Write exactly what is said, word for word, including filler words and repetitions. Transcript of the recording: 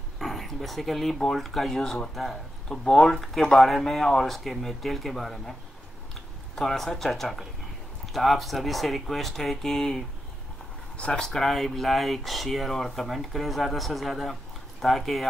Basically bolt का use होता है। तो बोल्ट के बारे में और उसके मटेरियल के बारे में थोड़ा सा चर्चा करेंगे। तो आप सभी से रिक्वेस्ट है कि subscribe, like, share और कमेंट करें ज़्यादा से ज़्यादा, ताकि।